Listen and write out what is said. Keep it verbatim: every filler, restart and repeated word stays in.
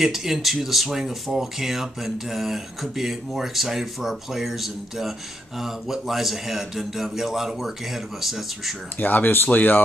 Get into the swing of fall camp, and uh, could be more excited for our players and uh, uh, what lies ahead. And uh, we got a lot of work ahead of us, that's for sure. Yeah, obviously. Uh,